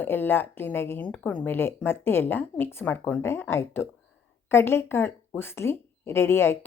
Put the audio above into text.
ಎಲ್ಲ ಕ್ಲೀನಾಗಿ ಹಿಂಡ್ಕೊಂಡ್ಮೇಲೆ ಮತ್ತೆ ಎಲ್ಲ ಮಿಕ್ಸ್ ಮಾಡಿಕೊಂಡ್ರೆ ಆಯಿತು. ಕಡಲೆಕಾಳು ಉಸ್ಲಿ ರೆಡಿ ಆಯಿತು.